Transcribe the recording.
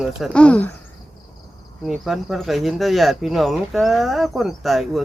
ว่าซั่น นี่ฝันก็เห็นแต่ญาติพี่น้องมีแต่คนตายอ้วน